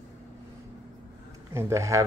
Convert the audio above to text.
And they have